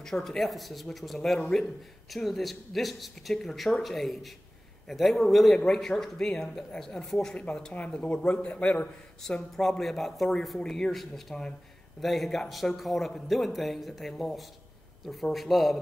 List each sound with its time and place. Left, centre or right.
0.0 s a man's voice: centre
7.3 s speech: centre
9.2 s a man's voice: centre